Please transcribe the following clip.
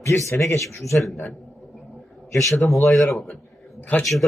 Bir sene geçmiş üzerinden. Yaşadığım olaylara bakın. Kaç yıldır